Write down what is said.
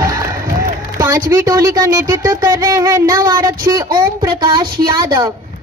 पांचवी टोली का नेतृत्व कर रहे हैं नव आरक्षी ओम प्रकाश यादव।